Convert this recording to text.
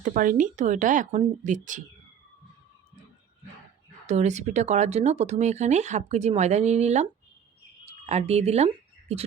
পারিনি, তো এটা এখন দিচ্ছি। তো রেসিপিটা করার জন্য প্রথমে এখানে হাফ কেজি ময়দা নিয়ে নিলাম আর দিয়ে দিলাম কিছু।